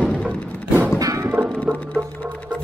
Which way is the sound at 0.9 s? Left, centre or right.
Right.